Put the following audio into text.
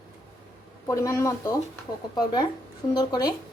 পরিমাণ মতো cocoa powder সুন্দর করে।